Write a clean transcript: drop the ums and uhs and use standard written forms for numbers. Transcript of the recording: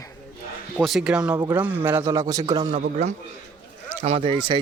কোশিকগ্রাম নবগ্রাম, মেলাতলা কোশিকগ্রাম নবগ্রাম আমাদের এই সাইজ।